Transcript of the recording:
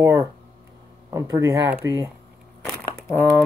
I'm pretty happy.